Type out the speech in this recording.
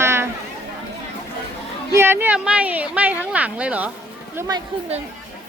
เฮียเนี่ยไหม้ทั้งหลังเลยเหรอ หรือไหม้ครึ่งนึง?